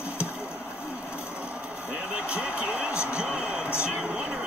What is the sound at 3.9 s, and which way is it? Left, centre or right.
Speech, right.